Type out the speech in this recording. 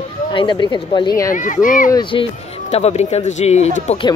Ainda brinca de bolinha de gude, tava brincando de Pokémon.